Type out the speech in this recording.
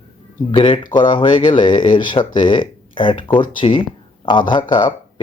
Great করা হয়ে গেলে এর সাথে অ্যাড করছি আধা কাপ।